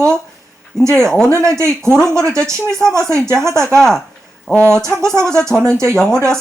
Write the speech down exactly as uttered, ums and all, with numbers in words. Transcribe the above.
이제 어느 날 이제 그런 거를 이제 취미 삼아서 이제 하다가 어 참고 삼아서 저는 이제 영월에 와서.